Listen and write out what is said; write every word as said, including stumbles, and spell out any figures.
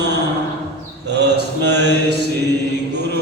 તસ્મૈ Shri Guru.